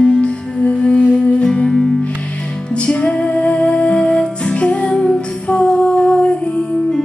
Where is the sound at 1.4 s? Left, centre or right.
Centre.